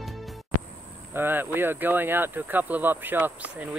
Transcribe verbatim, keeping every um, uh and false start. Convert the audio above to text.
Alright, we are going out to a couple of op shops and we